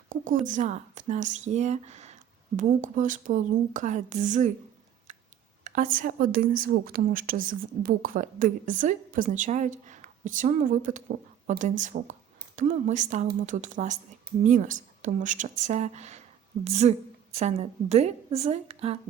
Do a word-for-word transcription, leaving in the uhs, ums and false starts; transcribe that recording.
Кукурудза, в нас є буквосполука дз. А це один звук, тому що буква Д, З позначають у цьому випадку один звук. Тому ми ставимо тут, власне, мінус, тому що це дз, це не д, з, а.